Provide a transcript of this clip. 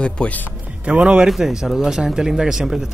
Después. Qué bueno verte y saludo a esa gente linda que siempre te está.